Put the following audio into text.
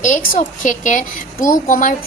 x অক্ষকে 2,